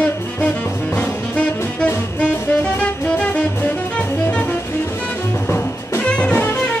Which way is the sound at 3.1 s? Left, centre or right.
Centre.